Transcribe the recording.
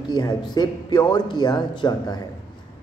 की हेल्प से प्योर किया जाता है।